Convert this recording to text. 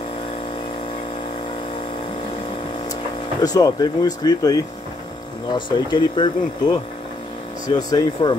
Pessoal, teve um inscrito aí nosso aí que ele perguntou se eu sei informar.